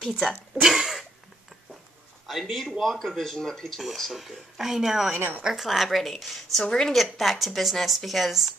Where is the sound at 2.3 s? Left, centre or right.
Centre.